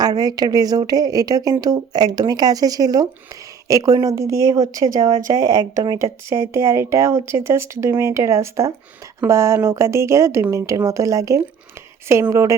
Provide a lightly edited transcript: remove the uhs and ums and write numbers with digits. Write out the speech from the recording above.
আরও একটা রিসোর্টে। এটাও কিন্তু একদমই কাছে ছিল, একই নদী দিয়ে হচ্ছে যাওয়া যায় একদম এটার চাইতে। আর এটা হচ্ছে জাস্ট 2 মিনিটের রাস্তা, বা নৌকা দিয়ে গেলে 2 মিনিটের মতো লাগে। সেম রোডের।